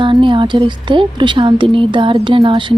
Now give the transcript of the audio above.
ఆచరిస్తే శాంతిని, దారిద్ర్య నాశనం.